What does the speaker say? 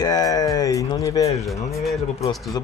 Jej, no nie wierzę, no nie wierzę po prostu.